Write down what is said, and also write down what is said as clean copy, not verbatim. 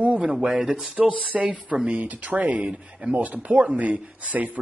In a way that's still safe for me to trade, and most importantly, safe for